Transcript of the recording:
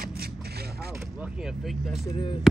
How lucky and fake that shit is.